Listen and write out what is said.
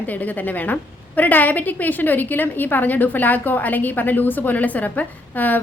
തേടുക തന്നെ വേണം. ഒരു ഡയബറ്റിക് പേഷ്യൻ്റ് ഒരിക്കലും ഈ പറഞ്ഞ ഡുഫലാക്കോ അല്ലെങ്കിൽ ഈ പറഞ്ഞ ലൂസ് പോലുള്ള സിറപ്പ്